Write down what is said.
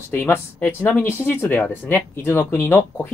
しています。ちなみに史実ではですね、伊豆の国の小